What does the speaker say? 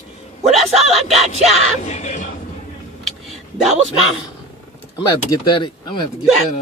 Well, that's all I got, y'all. That was my. I'm gonna have to get that. I'm gonna have to get that.